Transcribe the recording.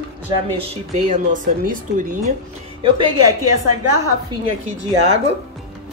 Já mexi bem a nossa misturinha. Eu peguei aqui essa garrafinha aqui de água.